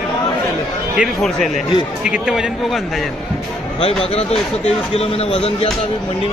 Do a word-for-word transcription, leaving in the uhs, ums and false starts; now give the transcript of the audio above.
ये भी four cell है। जी। ये कितने वजन पे होगा अंदाजन? भाई, बकरा तो एक सौ तेईस किलो मैंने वजन किया था, अभी मंडी में।